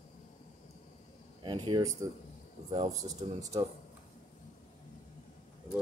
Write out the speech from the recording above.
And here's the valve system and stuff.